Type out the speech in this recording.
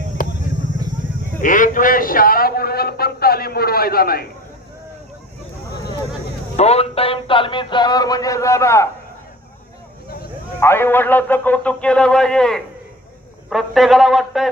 एक वेळ शाळा बुडवल पण तालीम बुडवायचा नाही. दोन टाइम तालमीत जाणार म्हणजे जाणार. आई वडिलांचं कौतुक केलं पाहिजे. प्रत्येकाला वाटतंय.